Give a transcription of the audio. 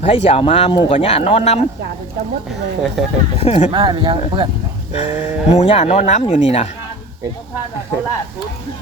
ไผสิเอามาหมู่ก็ย่านอนนำ มาไปยังเพื่อน หมู่ย่านอนน้ำอยู่นี่นะ